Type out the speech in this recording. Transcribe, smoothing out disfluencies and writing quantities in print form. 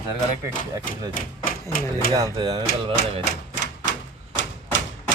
সরকার একটা অ্যাক্সিডেন্ট হয়েছে, এদিকে আনছে, আমি কাল বেলা দেখাইছি।